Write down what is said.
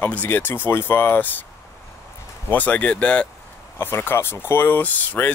I'm going to get 245s. Once I get that, I'm gonna cop some coils.